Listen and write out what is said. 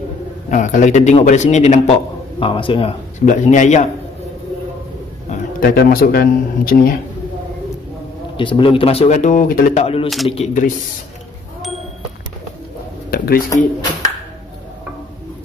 Kalau kita tengok pada sini dia nampak. Maksudnya sebelah sini air. Kita akan masukkan macam ni ya. Okay, sebelum kita masukkan tu, kita letak dulu sedikit grease. Letak grease sikit.